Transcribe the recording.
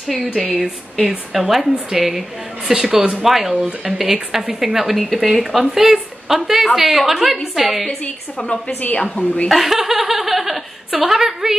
2 days is a Wednesday, so she goes wild and bakes everything that we need to bake on Thursday, on Wednesday. Busy, because if I'm not busy, I'm hungry. So we haven't really